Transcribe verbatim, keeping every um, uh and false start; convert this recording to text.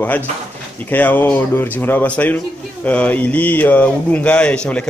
Haji ikayao do rijimra basairu uh, ili uh, udunga ya shaula.